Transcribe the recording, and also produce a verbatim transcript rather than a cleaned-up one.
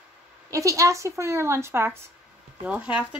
If he asks you for your lunchbox, you'll have to